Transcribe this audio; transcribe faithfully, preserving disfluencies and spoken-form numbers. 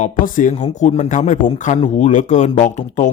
เพราะเสียงของคุณมันทำให้ผมคันหูเหลือเกินบอกตรงๆ